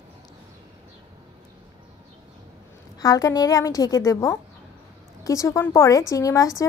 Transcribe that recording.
হালকা নেড়ে আমি ঢেকে দেব। কিছুক্ষণ পরে চিংড়ি মাছের